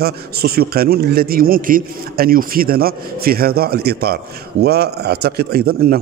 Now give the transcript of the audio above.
سوسيو قانون الذي ممكن أن يفيدنا في هذا الإطار. وأعتقد أيضا أنه.